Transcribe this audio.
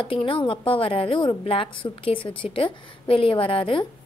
பார்த்தீங்கன்னா அவங்க அப்பா வராரு, ஒரு black suit case வச்சுட்டு வெளியே வராரு.